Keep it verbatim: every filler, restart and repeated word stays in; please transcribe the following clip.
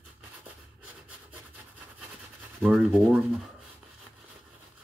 Very warm.